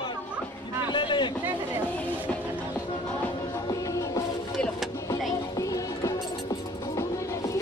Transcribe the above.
ये लो।